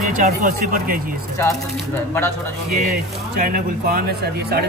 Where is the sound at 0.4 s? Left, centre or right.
Right.